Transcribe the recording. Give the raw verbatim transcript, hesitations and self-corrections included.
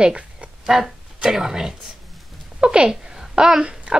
Take Uh, thirty more minutes. Okay. Um, I'll